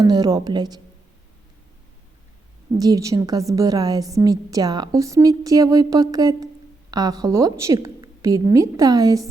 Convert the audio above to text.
Вони роблять? Дівчинка збирає сміття у сміттєвий пакет, а хлопчик підмітає.